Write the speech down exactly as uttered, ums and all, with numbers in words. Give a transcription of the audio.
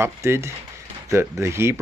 The, the Hebrew.